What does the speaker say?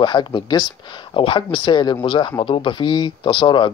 حجم الجسم أو حجم السائل المزاح مضروبة في تسارع.